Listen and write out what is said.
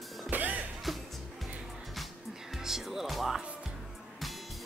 She's a little lost.